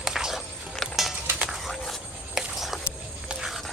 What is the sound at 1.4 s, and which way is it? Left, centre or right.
Bird, centre.